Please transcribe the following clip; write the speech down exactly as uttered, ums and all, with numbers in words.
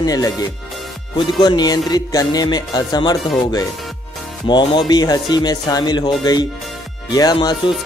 लगे, खुद को नियंत्रित करने में असमर्थ हो गए। मोमो भी हंसी में शामिल हो गई। यह महसूस।